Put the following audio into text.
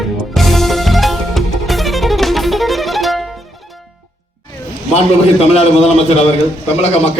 மாண்புமிகு தமிழ்நாடு முதலமைச்சர் அவர்கள் தமிழக மக்கள்.